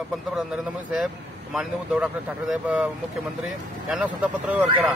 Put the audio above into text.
पंतप्रधान नरेंद्र मोदी साहेब, माननीय उद्धव ठाकरे साहेब मुख्यमंत्री यांना सुद्धा पत्रव्यवहार केला.